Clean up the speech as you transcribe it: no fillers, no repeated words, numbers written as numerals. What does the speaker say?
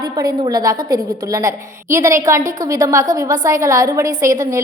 பாதிப்படைந்து உள்ளதாக தெரிவித்துள்ளனர். இதனை கண்டிக்கும் விதமாக விவசாயிகள் அறுவடை செய்த நெல்.